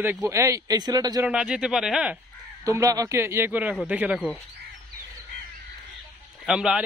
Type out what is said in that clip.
দেখবো এই ছেলেটা যেন না যেতে পারে। হ্যাঁ, তোমরা ওকে ইয়ে করে রাখো, দেখে রাখো। আমরা আর।